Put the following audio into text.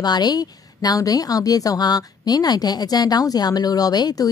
ပါတယ်။နောင်တွင်အောင်ပြည့်စုံဟာမင်းနိုင်တဲ့အကြံတောင်းစရာမလိုတော့ပဲသူ